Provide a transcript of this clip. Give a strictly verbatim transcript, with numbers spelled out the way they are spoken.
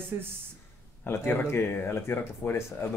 A la tierra que, a la tierra que fueres, haz lo